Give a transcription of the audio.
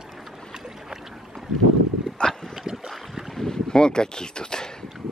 Вон какие тут.